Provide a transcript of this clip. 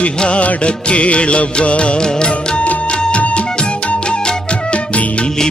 ಹಾಡ ಕೇಳವ್ವ. ನೀಲಿ.